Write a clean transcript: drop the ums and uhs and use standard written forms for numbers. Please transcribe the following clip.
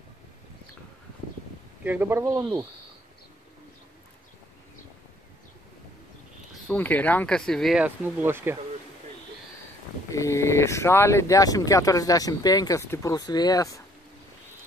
Kiek dabar valandų? Sunkiai renkasi, vėjas nubloškė į šalį, 10:45, stiprus vėjas.